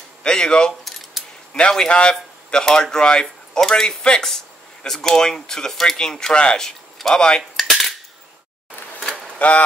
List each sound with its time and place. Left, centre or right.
0.2 s speech: centre
1.2 s keys jangling: centre
1.5 s speech: centre
7.5 s cap gun: centre
9.4 s speech: left